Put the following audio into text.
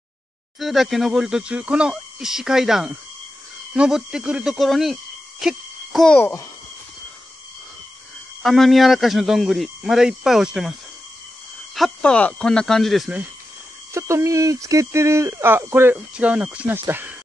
通だけ登る途中、この石階段、登ってくるところに結構、アマミアラカシのどんぐり、まだいっぱい落ちてます。葉っぱはこんな感じですね。ちょっと見つけてる、あ、これ違うな、口なしだ。